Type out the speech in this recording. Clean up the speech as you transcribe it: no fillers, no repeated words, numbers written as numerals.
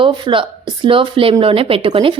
Slow ఫ్లేమ్లోనే పెట్టుకొని.